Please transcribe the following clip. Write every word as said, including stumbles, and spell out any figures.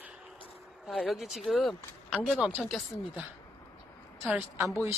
자, 여기 지금 안개가 엄청 꼈습니다. 잘 안 보이시?